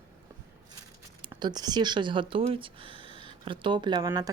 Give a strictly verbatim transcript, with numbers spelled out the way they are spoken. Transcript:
Тут всі щось готують. Картопля, вона.